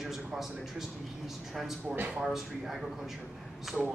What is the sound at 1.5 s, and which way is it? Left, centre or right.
Speech, centre.